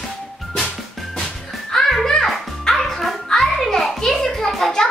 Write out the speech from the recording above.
Oh no, I can't open it. This looks like a